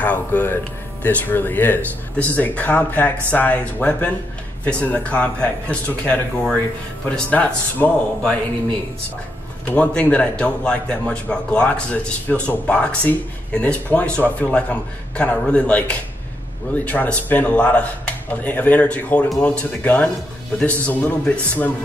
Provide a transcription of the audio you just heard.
How good this really is. This is a compact size weapon, fits in the compact pistol category, but it's not small by any means. The one thing that I don't like that much about Glocks is it just feels so boxy in this point, so I feel like I'm kind of really trying to spend a lot of energy holding on to the gun, but this is a little bit slimmer.